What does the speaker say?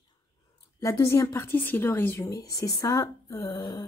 La deuxième partie, c'est le résumé. C'est ça.